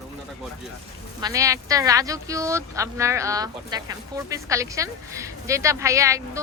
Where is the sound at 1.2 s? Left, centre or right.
Centre.